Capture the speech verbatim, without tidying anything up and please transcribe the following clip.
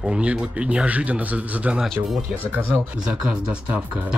Он мне вот неожиданно задонатил. Вот я заказал заказ, доставка.